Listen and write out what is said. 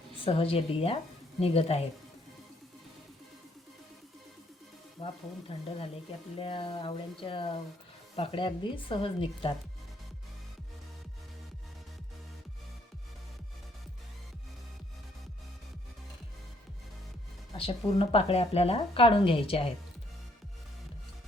सहज या बिया निघत आहेत. वाफ होऊन थंड झाले की आपल्या आवळ्यांच्या पाकळ्या अगदी सहज निघतात. अशा पूर्ण पाकळ्या आपल्याला काढून घ्यायच्या आहेत.